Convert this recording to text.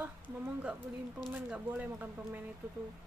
Mama nggak beliin permen, nggak boleh makan permen itu tuh.